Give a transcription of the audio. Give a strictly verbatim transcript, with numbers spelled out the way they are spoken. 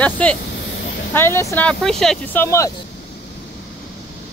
That's it. Hey, listen, I appreciate you so much.